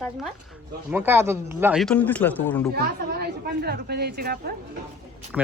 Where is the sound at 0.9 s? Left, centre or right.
Centre.